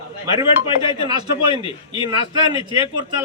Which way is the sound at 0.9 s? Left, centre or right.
Centre.